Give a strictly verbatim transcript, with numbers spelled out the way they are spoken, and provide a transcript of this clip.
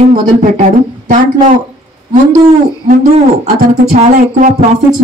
మొదలు పెట్టాడు. దాంట్లో ముందు ముందు అతనికి చాలా ఎక్కువ ప్రాఫిట్స్.